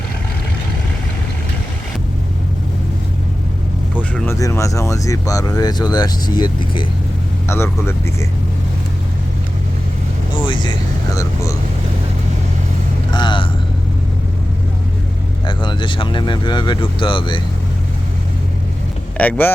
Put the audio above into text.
পশুর নদীর মাঝামাঝি পার হয়ে চলে আসছি ইয়ের দিকে, আলোরকোলের দিকে। ওই যে আলোরকোল। এখন যে সামনে মেপে মেপে ঢুকতে হবে। একবার।